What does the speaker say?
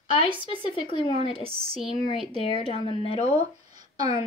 I specifically wanted a seam right there down the middle.